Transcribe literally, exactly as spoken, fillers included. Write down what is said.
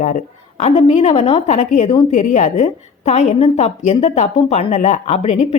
அந்த மீனவனோ தனக்கு எதுவும் தெரியாது, தான் என்ன தப் எந்த தப்பும் பண்ணலை அப்படின்னு.